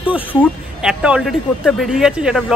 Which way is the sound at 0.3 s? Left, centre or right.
Centre.